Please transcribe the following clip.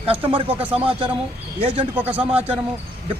కస్టమర్కి ఒక సమాచారము, ఏజెంట్కి ఒక సమాచారము.